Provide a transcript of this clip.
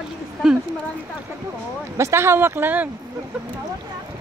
Kasi maraming tao sa doon. Basta hawak lang. Hawak lang.